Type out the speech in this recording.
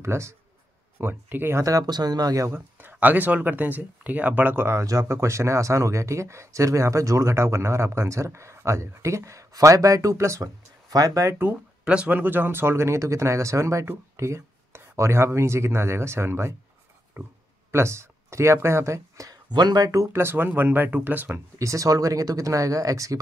Plus 1, ठीक है। यहाँ तक आपको समझ में आ गया होगा। आगे सॉल्व करते हैं इसे, ठीक है। अब बड़ा जो आपका क्वेश्चन है आसान हो गया, ठीक है। सिर्फ यहाँ पर जोड़ घटाव करना है और आपका आंसर आ जाएगा, ठीक है। 5/2 प्लस 1, 5/2 प्लस 1 को जब हम सॉल्व करेंगे तो कितना आएगा 7/2, ठीक है। और यहाँ पर भी नीचे कितना आ जाएगा 7/2 प्लस 3 आपका यहाँ पे 1/2 प्लस 1, 1/2 प्लस 1, इसे सॉल्व करेंगे तो कितना आएगा, एक्स की।